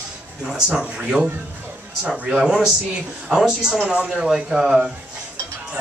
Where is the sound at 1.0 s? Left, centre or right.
Right.